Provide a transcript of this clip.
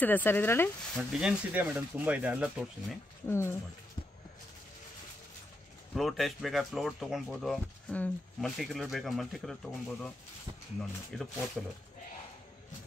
ಇದೆ ಸರ್ ಇದರಲ್ಲಿ? ಡಿಸೈನ್ಸ್ ಇದೆ ಮೇಡಮ್, ತುಂಬ ಇದೆ, ಎಲ್ಲ ತೋರಿಸ್ತೀನಿ. ಫ್ಲೋರ್ ಟೆಸ್ಟ್ ಬೇಕಾ ಫ್ಲೋರ್ ತೊಗೊಳ್ಬೋದು, ಮಲ್ಟಿ ಕಲರ್ ಬೇಕಾ ಮಲ್ಟಿ ಕಲರ್ ತೊಗೊಳ್ಬೋದು. ನೋಡಿ, ಇದು ಫೋರ್ ಕಲರ್.